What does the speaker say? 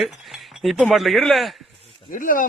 நீ இப்ப மாட்டல எடுல. இல்ல.